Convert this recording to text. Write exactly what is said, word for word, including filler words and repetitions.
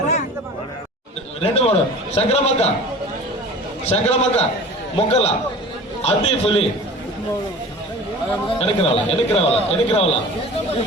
రెండు మూడు. శంకరమక్క, శంకరమక్క ముక్కల అద్ది పులి. వెనక్కి రావాలా, వెనక్కి రావాలా, వెనక్కి రావాలా?